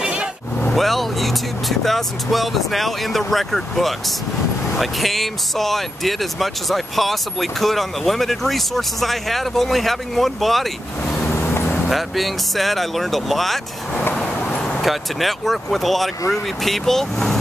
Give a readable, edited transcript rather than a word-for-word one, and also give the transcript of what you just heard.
Well, YouTube 2012 is now in the record books. I came, saw, and did as much as I possibly could on the limited resources I had of only having one body. That being said, I learned a lot, got to network with a lot of groovy people.